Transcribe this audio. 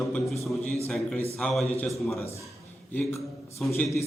25 रोजी सायंकाळी 6 वाजेच्या सुमारास एक संशयित.